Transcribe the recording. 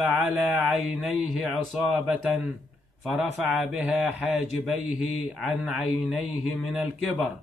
على عينيه عصابة فرفع بها حاجبيه عن عينيه من الكبر.